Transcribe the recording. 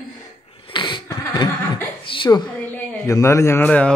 എന്നാലും ഞങ്ങളുടെ ആ.